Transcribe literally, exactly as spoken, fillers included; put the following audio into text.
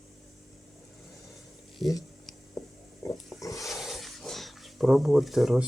І спробувати.